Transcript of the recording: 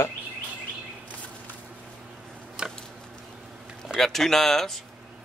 I got two knives.